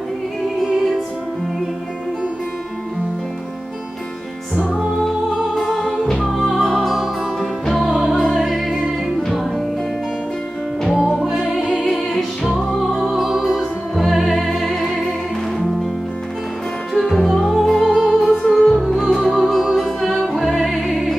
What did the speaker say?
It's free. Somehow guiding light always shows the way to those who lose their way.